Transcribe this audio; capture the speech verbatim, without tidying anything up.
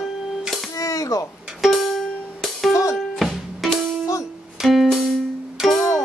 四、五、손、손、